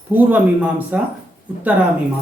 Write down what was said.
Purva Mimamsa, Uttara Mimamsa.